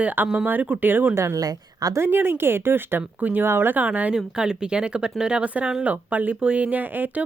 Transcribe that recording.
അമ്മമാർ കുട്ടികൾ കൊണ്ടാണല്ലേ. അത് തന്നെയാണ് എനിക്ക് ഏറ്റവും ഇഷ്ടം. കുഞ്ഞുവാവളെ കാണാനും കളിപ്പിക്കാനൊക്കെ പറ്റുന്ന ഒരു അവസരമാണല്ലോ പള്ളി പോയി കഴിഞ്ഞാൽ ഏറ്റവും.